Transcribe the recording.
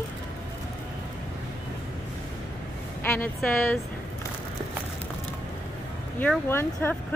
And it says, "You're one tough